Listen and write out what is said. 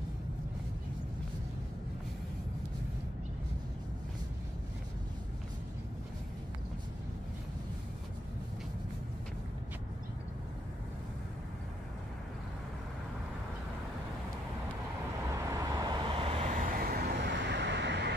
(no speech)